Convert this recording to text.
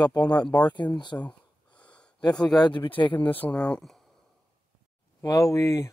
Up all night barking, so definitely glad to be taking this one out. Well, we